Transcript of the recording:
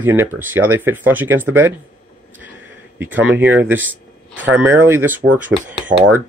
Your nippers. See how they fit flush against the bed? You come in here, primarily this works with hard